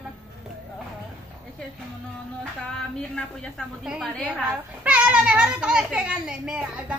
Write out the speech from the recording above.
Es que como no estaba Mirna, pues ya estamos disparejas. Pero lo mejor de todo es que gane Esmeralda.